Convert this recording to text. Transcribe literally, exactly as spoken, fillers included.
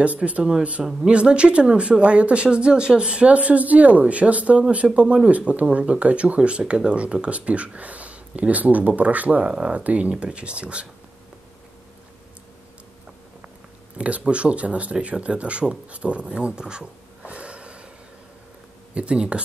Становится незначительным все, а это сейчас сделаю, сейчас, сейчас все сделаю, сейчас стану, все помолюсь, потом уже только очухаешься, когда уже только спишь. Или служба прошла, а ты и не причастился. Господь шел тебе навстречу, а ты отошел в сторону, и Он прошел. И ты не коснулся.